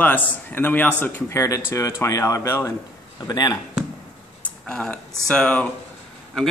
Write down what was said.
And then we also compared it to a $20 bill and a banana. So I'm